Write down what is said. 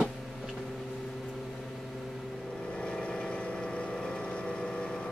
(no speech)